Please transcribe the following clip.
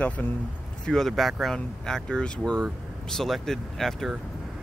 And a few other background actors were selected after.